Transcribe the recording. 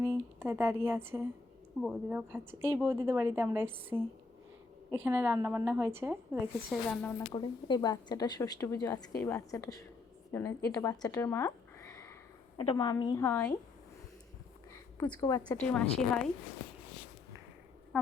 তাই দাঁড়িয়ে আছে, বৌদিরাও খাচ্ছে। এই বৌদিদের বাড়িতে আমরা এসেছি। এখানে রান্নাবান্না হয়েছে, রেখেছে রান্নাবান্না করে। এই বাচ্চাটা ষষ্ঠী পুজো আজকে, এই বাচ্চাটা, এটা বাচ্চাটার মা, এটা মামি হয়, পুচকো বাচ্চাটির মাসি হয়।